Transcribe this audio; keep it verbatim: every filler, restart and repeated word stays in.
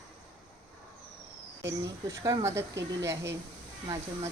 त्यांनी पुष्कळ मदत केलेली आहे. माझे मत.